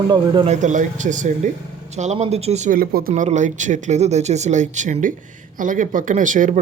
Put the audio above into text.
వీడియోని అయితే లైక్ చేసేయండి. చాలామంది చూసి వెళ్ళిపోతున్నారు, లైక్ చేయట్లేదు. దయచేసి లైక్ చేయండి. అలాగే పక్కనే షేర్.